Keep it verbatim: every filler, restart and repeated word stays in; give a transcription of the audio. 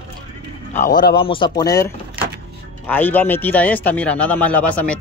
Ahora vamos a poner, ahí va metida esta, mira, nada más la vas a meter.